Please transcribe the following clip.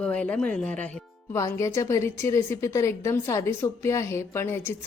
अनुभवायला मिळणार आहे. वांग्याच्या भरीतची रेसिपी तर एकदम साधी सोपी आहे, पण याची